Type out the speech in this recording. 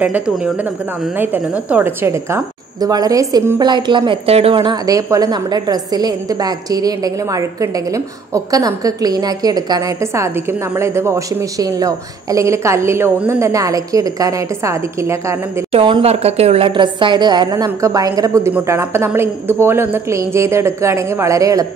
തുണി കൊണ്ട് നമുക്ക് നന്നായി തന്നെ ഒന്ന് തുടച്ചെടുക്കാം. ഇത് വളരെ സിമ്പിളായിട്ടുള്ള മെത്തേഡുമാണ്. അതേപോലെ നമ്മുടെ ഡ്രസ്സിൽ എന്ത് ബാക്ടീരിയ ഉണ്ടെങ്കിലും അഴുക്കുണ്ടെങ്കിലും ഒക്കെ നമുക്ക് ക്ലീനാക്കി എടുക്കാനായിട്ട് സാധിക്കും. നമ്മളിത് വാഷിംഗ് മെഷീനിലോ അല്ലെങ്കിൽ കല്ലിലോ ഒന്നും തന്നെ അലക്കി എടുക്കാനായിട്ട് സാധിക്കില്ല. കാരണം ഇതിൽ സ്റ്റോൺ വർക്കൊക്കെയുള്ള ഡ്രസ്സായത് കാരണം നമുക്ക് ഭയങ്കര ബുദ്ധിമുട്ടാണ്. അപ്പം നമ്മൾ ഇതുപോലെ ഒന്ന് ക്ലീൻ ചെയ്തെടുക്കുകയാണെങ്കിൽ വളരെ എളുപ്പം.